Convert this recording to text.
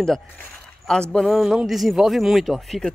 As bananas não desenvolvem muito, ó. Fica